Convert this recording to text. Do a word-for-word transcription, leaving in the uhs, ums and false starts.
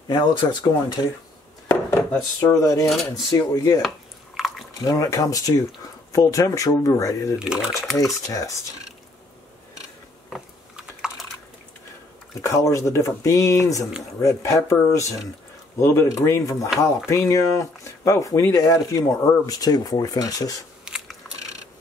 Yeah, it looks like it's going to. Let's stir that in and see what we get. Then when it comes to full temperature, we'll be ready to do our taste test. The colors of the different beans and the red peppers and a little bit of green from the jalapeno. Oh, we need to add a few more herbs too before we finish this.